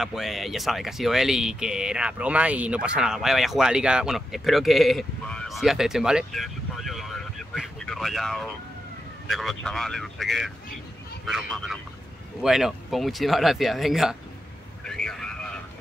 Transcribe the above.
Pues ya sabe que ha sido él y que era una broma y no pasa nada, ¿vale? Vaya a jugar a la liga. Bueno, espero que sí acepten, ¿vale? Ya eso estaba yo, la verdad, yo estoy un poquito rayado, de con los chavales, no sé qué. Menos mal, menos mal. Bueno, pues muchísimas gracias, venga. Venga, nada.